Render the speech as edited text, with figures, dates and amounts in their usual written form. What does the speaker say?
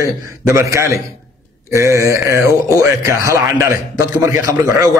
Dabarkaale u eka hal candhale. Dadku markay khamriga xoog.